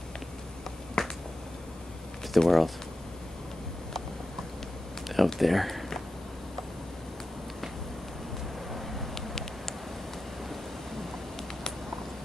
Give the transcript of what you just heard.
To the world out there.